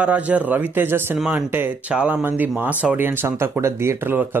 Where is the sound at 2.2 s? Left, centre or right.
Right.